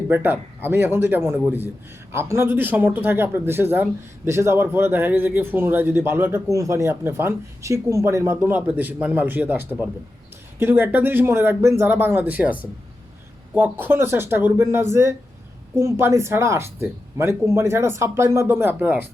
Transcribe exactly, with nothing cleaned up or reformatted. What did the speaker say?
Better. আমি এখন যেটা মনে করি যে আপনার যদি সমর্থ থাকে, আপনার দেশে যান। দেশে যাওয়ার পরে দেখা গেছে কি পুনরায় যদি ভালো একটা কোম্পানি আপনি পান, সেই কোম্পানির মাধ্যমে আপনি দেশে মানে মালয়েশিয়াতে আসতে পারবেন। কিন্তু একটা জিনিস মনে রাখবেন, যারা বাংলাদেশে আছেন কখনো চেষ্টা করবেন না যে কোম্পানি ছাড়া আসতে, মানে কোম্পানি ছাড়া সাপ্লাইয়ের মাধ্যমে আপনারা আসতে।